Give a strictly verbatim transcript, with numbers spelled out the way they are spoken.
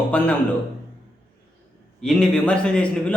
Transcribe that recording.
ఒప్పందంలో ఇన్ని విమర్శలు చేసిన వీళ్ళు.